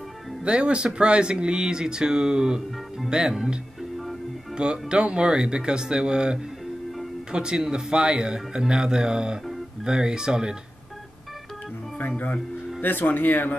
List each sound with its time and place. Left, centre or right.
0.4 s speech: right
4.6 s speech: right
12.8 s speech: left